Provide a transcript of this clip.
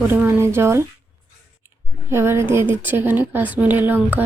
পরিমাণে জল। এবারে দিয়ে দিচ্ছি এখানে কাশ্মীরি লঙ্কা।